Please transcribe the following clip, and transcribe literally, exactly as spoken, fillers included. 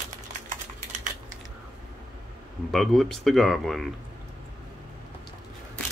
Buglips the Goblin.